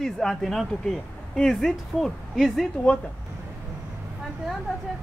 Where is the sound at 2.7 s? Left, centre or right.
Centre.